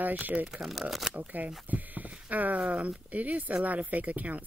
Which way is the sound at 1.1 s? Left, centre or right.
Right.